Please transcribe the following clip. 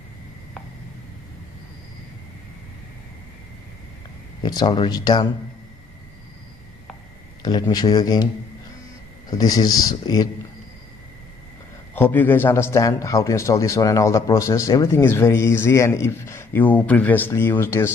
It's already done. Let me show you again. So this is it. Hope you guys understand how to install this one and all the process. Everything is very easy, and if you previously used this